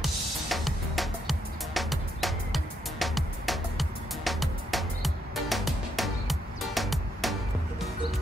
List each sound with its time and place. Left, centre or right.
0.0 s music: centre